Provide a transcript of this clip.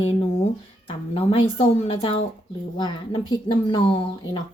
มนูต๋ำหน่อไม้ส้มนะเจ้า หรือว่าน้ำพริกน้ำหน่ออี้เนาะ